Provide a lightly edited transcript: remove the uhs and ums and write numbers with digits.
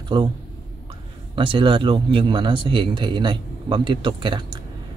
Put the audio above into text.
Luôn, nó sẽ lên luôn, nhưng mà nó sẽ hiển thị này, bấm tiếp tục cài đặt.